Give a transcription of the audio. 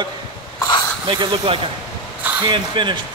Make it look like a hand-finished.